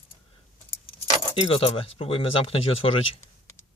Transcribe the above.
I gotowe. Spróbujmy zamknąć i otworzyć.